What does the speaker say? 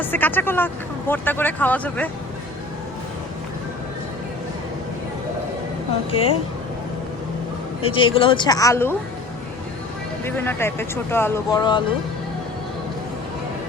কাঁচা কলা ভর্তা করে খাওয়া যাবে। ওকে, এই যে এগুলো হচ্ছে আলু, বিভিন্ন টাইপের, ছোট আলু, বড় আলু।